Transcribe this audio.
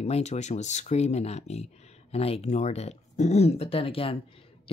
My intuition was screaming at me, and I ignored it. But then again,